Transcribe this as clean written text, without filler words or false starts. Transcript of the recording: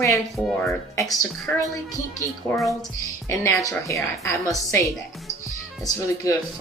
Brand for extra curly, kinky, coiled, and natural hair. I must say that. It's really good.